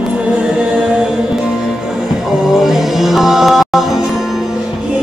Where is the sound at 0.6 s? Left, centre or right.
Centre.